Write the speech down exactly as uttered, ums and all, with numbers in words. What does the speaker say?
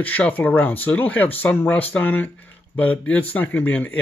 Shuffle around. So it'll have some rust on it, but it's not gonna be an